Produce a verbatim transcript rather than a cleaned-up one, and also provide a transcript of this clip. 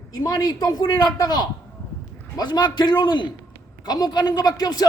이만희 똥꾸리를 했다가 마지막 결론은 감옥 가는 것밖에 없어.